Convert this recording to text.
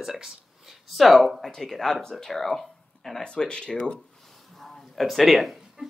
Physics. So I take it out of Zotero and I switch to Obsidian.